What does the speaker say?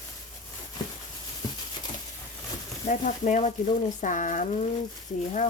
ได้ผักแม้วมากี่ลูกนี่ สาม สี่ ห้า